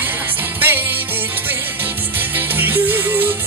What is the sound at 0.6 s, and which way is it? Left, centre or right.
Music, right.